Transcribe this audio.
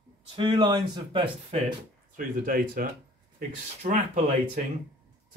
Two lines of best fit through the data, extrapolating to